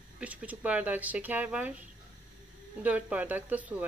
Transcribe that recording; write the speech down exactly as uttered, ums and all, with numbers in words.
üç buçuk bardak şeker var. dört bardak da su var.